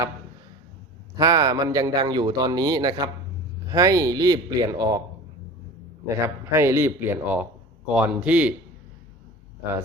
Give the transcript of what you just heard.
ถ้ามันยังดังอยู่ตอนนี้นะครับ ให้รีบเปลี่ยนออก นะครับ ให้รีบเปลี่ยนออกก่อนที่